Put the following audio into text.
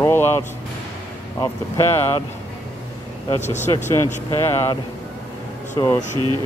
Rollouts off the pad. That's a 6-inch pad, so she